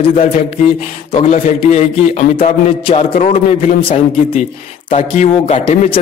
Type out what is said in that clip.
मजेदार फैक्ट की, तो अगला फैक्ट ये है कि अमिताभ ने 4 करोड़ में फिल्म साइन की थी ताकि वो घाटे में।